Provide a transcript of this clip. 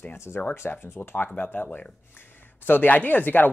There are exceptions. We'll talk about that later. So the idea is you got to